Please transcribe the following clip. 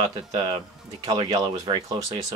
Thought that the color yellow was very closely associated.